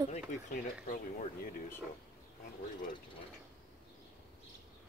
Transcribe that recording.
I think we clean up probably more than you do, so I don't worry about it too much.